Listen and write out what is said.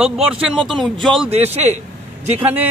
ভারতবর্ষের মতন উজ্জ্বল দেশে যেখানে